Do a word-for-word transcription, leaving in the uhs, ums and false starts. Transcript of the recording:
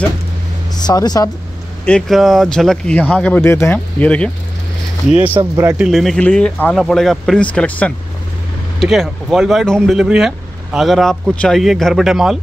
साथ ही साथ एक झलक यहाँ के भी देते हैं। ये देखिए, ये सब वैरायटी लेने के लिए आना पड़ेगा प्रिंस कलेक्शन, ठीक है। World wide home delivery है। अगर आपको चाहिए घर बैठे माल।